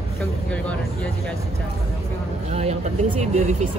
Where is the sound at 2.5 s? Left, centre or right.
Right.